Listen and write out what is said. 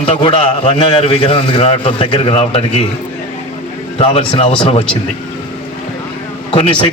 అంతా కూడా రంగా గారి విగ్రహానికి దగ్గరికి రావడానికి రావాల్సిన అవసరం వచ్చింది. కొన్ని.